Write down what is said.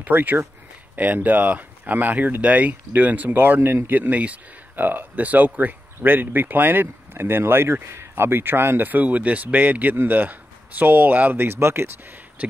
Preacher, and I'm out here today doing some gardening, getting this okra ready to be planted, and then later I'll be trying to fool with this bed, getting the soil out of these buckets to